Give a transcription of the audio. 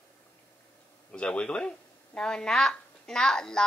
Is that wiggly? No, not.